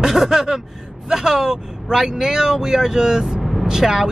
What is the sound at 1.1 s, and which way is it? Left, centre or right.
Speech, centre.